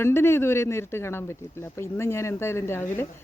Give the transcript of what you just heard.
ഫ്രണ്ടിനെ ഇതുവരെ നേരിട്ട് കാണാൻ പറ്റിയിട്ടില്ല. അപ്പോൾ ഇന്ന് ഞാൻ എന്തായാലും രാവിലെ